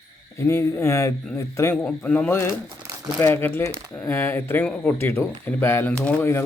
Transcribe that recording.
ഇനി ഇത്രയും നമ്മൾ ഇത് പാക്കറ്റിൽ ഇത്രയും കൊട്ടിയിട്ടു. ഇനി ബാലൻസും കൂടെ ഇതിനകത്ത്.